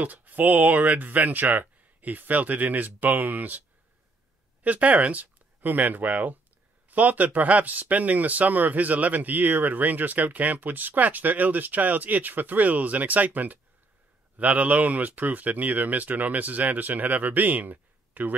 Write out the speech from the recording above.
For adventure. He felt it in his bones. His parents, who meant well, thought that perhaps spending the summer of his 11th year at Ranger Scout Camp would scratch their eldest child's itch for thrills and excitement. That alone was proof that neither Mr. nor Mrs. Anderson had ever been to